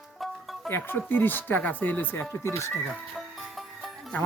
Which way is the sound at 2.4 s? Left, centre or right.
Left.